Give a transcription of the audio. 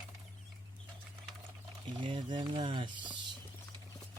11.